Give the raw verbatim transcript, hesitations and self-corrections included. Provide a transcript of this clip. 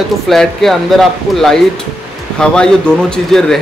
तो फ्लैट के अंदर आपको लाइट, हवा, ये दोनों चीज़ें रह।